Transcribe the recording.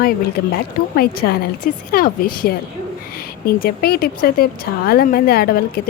Hi, welcome back to my channel Sisira official. నేను చెప్పే tips అయితే చాలామంది ఆడవాళ్ళకైతే.